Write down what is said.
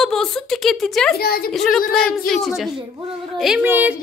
Bol bol su tüketeceğiz. Birazcık buraları acı Şuruplarımızı içeceğiz. olabilir. Buraları acı Emir. olabilir.